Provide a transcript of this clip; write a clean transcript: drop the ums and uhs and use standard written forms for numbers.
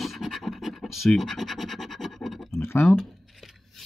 Soup, and a cloud.